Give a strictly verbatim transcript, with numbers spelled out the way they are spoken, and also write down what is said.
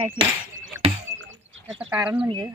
त्याचं कारण म्हणजे.